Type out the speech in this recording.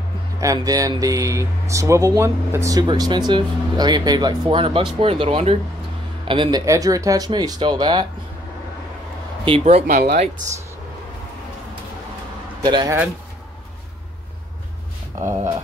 And then the swivel one that's super expensive. I think I paid like 400 bucks for it, a little under. And then the edger attachment, he stole that. He broke my lights that I had.